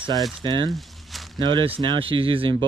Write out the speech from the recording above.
Sidestand. Notice now she's using